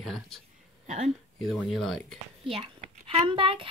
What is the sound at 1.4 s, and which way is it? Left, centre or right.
Speech, centre.